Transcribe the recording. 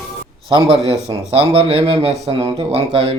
సాంబార్ చేస్తున్నాం. సాంబార్లో ఏమేమి వేస్తున్నాం అంటే వంకాయలు.